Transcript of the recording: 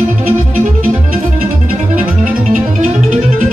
(no speech)